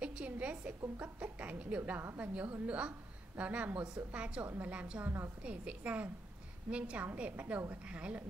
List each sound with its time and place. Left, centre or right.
0.0 s a woman's voice: right
1.8 s speech: right
2.1 s a woman's voice: right